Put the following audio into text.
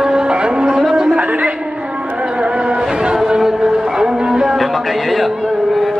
Aduh, Dek. Dia pakai iya ya.